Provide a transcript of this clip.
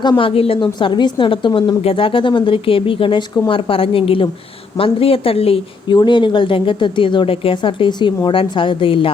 ഭാഗമാകില്ലെന്നും service നടത്തുമെന്നും ഗതാഗത മന്ത്രി KB Ganesh Kumar പറഞ്ഞെങ്കിലും മന്ത്രിയെ തള്ളി യൂണിയനുകൾ രംഗത്തെത്തിയതോടെ KSRTCയും ഓടാൻ സാധ്യതയില്ല.